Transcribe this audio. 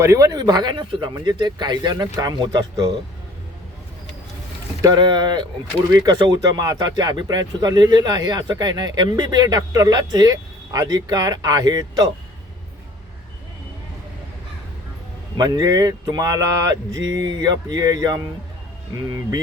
परिवहन विभागानं सुद्धा, म्हणजे ते कायद्यानं काम होत असतं. तर पूर्वी कसं होतं, मग आता त्या अभिप्रायात सुद्धा लिहिलेलं आहे, असं काही नाही. MBBS डॉक्टरलाच हे अधिकार आहेत. म्हणजे तुम्हाला GFAM.